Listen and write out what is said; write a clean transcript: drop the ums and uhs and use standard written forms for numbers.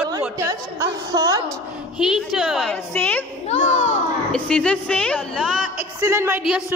Don't touch a hot heater. Fire safe? No. Is scissor safe? Allah, excellent, my dear students.